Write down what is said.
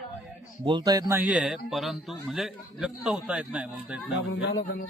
बोलता येत नाहीये, परंतु म्हणजे व्यक्त होता येत नाही, बोलता येत नाही म्हणजे.